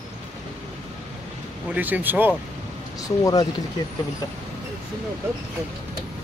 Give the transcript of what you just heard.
وليتي مشهور. صور هذيك اللي كيركب لتحت.